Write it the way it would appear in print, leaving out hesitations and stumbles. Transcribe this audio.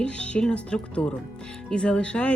Більш щільну структуру і залишає.